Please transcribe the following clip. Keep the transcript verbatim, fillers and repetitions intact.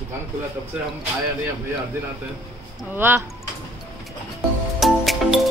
दुकान खुला तब से हम आया नहीं है भैया, हर दिन आते हैं। वाह।